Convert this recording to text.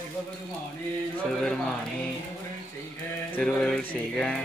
சிவபெருமானே, சிவபெருமானே, திருவருள் செய்க. திருவருள் செய்க.